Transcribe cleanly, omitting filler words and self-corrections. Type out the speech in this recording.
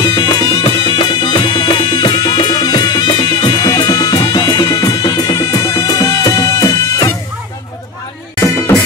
(no speech)